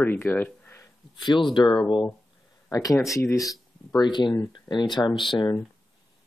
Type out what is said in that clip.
Pretty good. Feels durable. I can't see this breaking anytime soon.